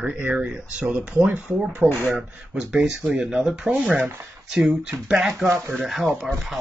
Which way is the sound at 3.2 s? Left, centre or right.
Centre.